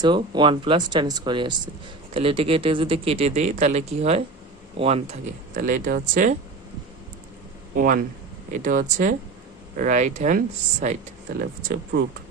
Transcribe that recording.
তো one plus tan স্কোয়ারে আসছে। তাহলে এটাকে এটা যদি কেটে দিই, তাহলে কি হয়? ওয়ান থাকে। তাহলে এটা হচ্ছে ওয়ান, এটা হচ্ছে right hand side. তাহলে হচ্ছে প্রুফড।